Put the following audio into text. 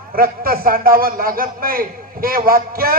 रक्त सांडावं लागत नाही, हे वाक्य.